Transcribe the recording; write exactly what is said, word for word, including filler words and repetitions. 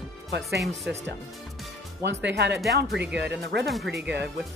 But same system. Once they had it down pretty good and the rhythm pretty good with